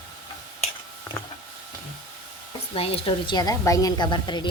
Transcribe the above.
ಎಷ್ಟೋ ರುಚಿಯಾದ ಬೈಂಗನ್ ಕಾ ಭರ್ತ್ ರೆಡಿ.